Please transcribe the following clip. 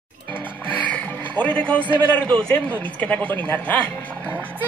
これでカオスエメラルドを全部見つけたことになるな。